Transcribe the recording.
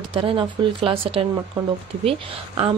ಬಿಡ್ತಾರೆ. ನಾವು full class attend ಮಾಡ್ಕೊಂಡು ಹೋಗ್ತೀವಿ. ಆಮೇಲೆ.